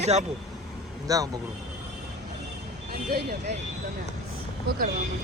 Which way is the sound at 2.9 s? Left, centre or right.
Right.